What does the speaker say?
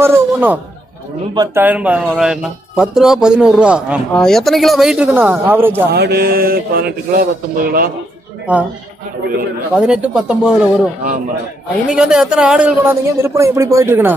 வருது ஒவ்வொன்றும்? ஒன்றும் 10,000 11,000. 10 ரூபா 11 ரூபா. எத்தனை கிலோ வெயிட் இருக்குண்ணா ஆவரேஜா? ஆடு 18 கிலோ 19 கிலோ. 18 19ல வரும். ஆமா. இன்னைக்கு வந்து எத்தனை ஆடுகள் கொண்டாந்தீங்க? விற்பனை எப்படி போயிட்டு இருக்குண்ணா?